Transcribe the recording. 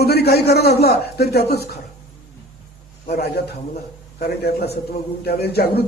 जरी काही करत असला तरी त्यातच खरं. मग राजा थांबला, कारण त्यातला सत्वगुण त्यावेळेस जागृत.